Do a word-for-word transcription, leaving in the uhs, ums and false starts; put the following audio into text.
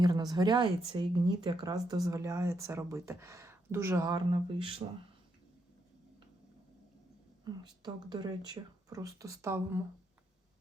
Згоряється, і гніт якраз дозволяє це робити. Дуже гарно вийшло. Ось так, до речі, просто ставимо.